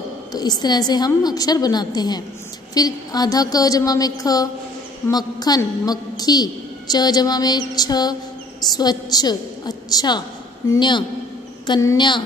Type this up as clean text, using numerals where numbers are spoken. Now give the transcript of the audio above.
तो इस तरह से हम अक्षर बनाते हैं। फिर आधा क जमा में ख, मक्खन, मक्खी। च जमा में छ, स्वच्छ, अच्छा। न्य, कन्या।